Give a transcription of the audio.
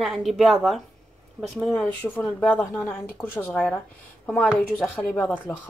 عندي بيضة، بس مثل ما تشوفون البيضة هنا عندي كلش صغيرة، فما أدري يجوز اخلي بيضة لخ.